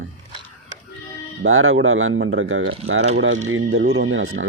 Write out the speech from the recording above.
பேராகுடா land பண்ணுறதுக்காக. பேராகுடாவுக்கு இந்த லூர் வந்து நான்.